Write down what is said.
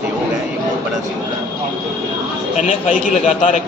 सहयोग है, ये बहुत बड़ा सहयोग है। NFI की लगातार।